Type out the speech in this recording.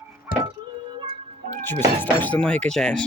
Що ставиш, ти ноги качаєш.